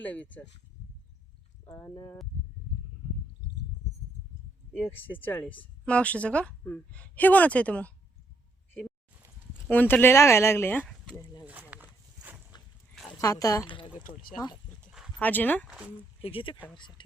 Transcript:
लवीचं आणि 140. मावशीचं का? हम्म. हे कोणाचं आहे मग? ऊन तर लय लागायला लागले हा. नाही लागायला लागलं. आता थोडीशी. आजी ना. हे घेते का वर्षात?